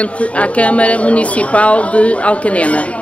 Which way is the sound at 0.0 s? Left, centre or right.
Left.